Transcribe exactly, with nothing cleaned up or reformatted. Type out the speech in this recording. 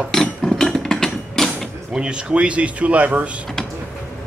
When you squeeze these two levers,